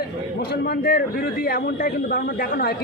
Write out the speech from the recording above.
মুসলমানদের বিরোধী এমনটাই কিন্তু বারংবার দেখানো হয়।